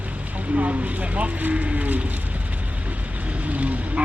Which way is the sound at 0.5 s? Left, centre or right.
Right.